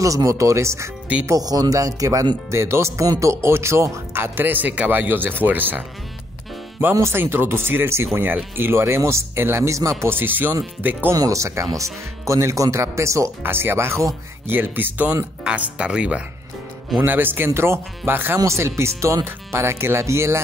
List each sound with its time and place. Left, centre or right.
0.0 s speech: right
1.4 s speech: right
2.5 s speech: right
4.1 s speech: right
6.8 s speech: right
11.1 s speech: right
13.4 s speech: right
14.5 s speech: right
15.4 s speech: centre
17.0 s speech: right